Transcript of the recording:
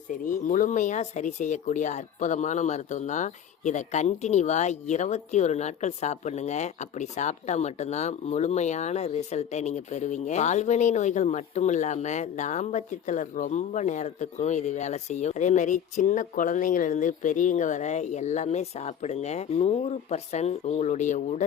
சரி, முழுமையாக சரி செய்யக்கூடிய அற்புதமான மருத்துவம் தான். இதை கண்டினியூவாக 21 நாட்கள் சாப்பிடுங்க. அப்படி சாப்பிட்டா மட்டும்தான் முழுமையான ரிசல்ட்டை நீங்கள் பெறுவீங்க. பால்வினை நோய்கள் மட்டும் இல்லாமல் தாம்பத்தியத்தில் ரொம்ப நேரத்துக்கும் இது வேலை செய்யும். அதே மாதிரி சின்ன குழந்தைங்களிருந்து பெரியவங்க வர எல்லாமே சாப்பிடுங்க. 100% உங்களுடைய உடல்.